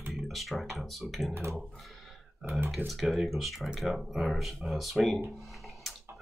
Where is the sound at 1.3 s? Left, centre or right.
Right.